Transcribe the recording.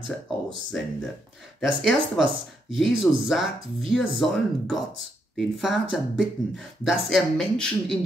Aussende. Das Erste, was Jesus sagt, wir sollen Gott, den Vater, bitten, dass er Menschen in